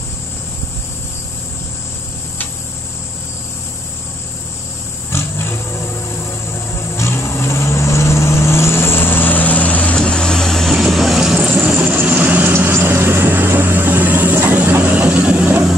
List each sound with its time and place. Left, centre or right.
5.1 s roaring cats: left
7.0 s vehicle: left; by 11.3 s centre
11.5 s vehicle: centre